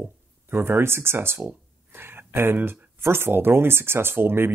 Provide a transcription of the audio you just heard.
who are very successful. And first of all, they're only successful maybe